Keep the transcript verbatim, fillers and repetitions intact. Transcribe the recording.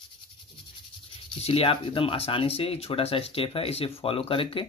इसीलिए आप एकदम आसानी से, छोटा सा स्टेप है, इसे फॉलो करके।